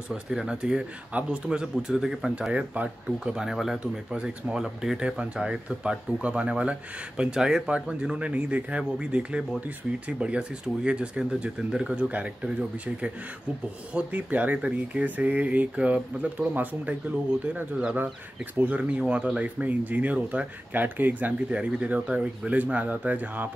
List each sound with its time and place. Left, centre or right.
0.1 s speech: centre
2.5 s speech: right
3.3 s speech: centre
3.9 s speech: centre
18.6 s speech: right